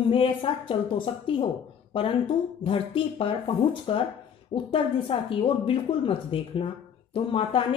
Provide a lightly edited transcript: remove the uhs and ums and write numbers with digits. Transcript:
मेरे साथ चल तो सकती हो, परंतु धरती पर पहुंचकर उत्तर दिशा की ओर बिल्कुल मत देखना। तो माता ने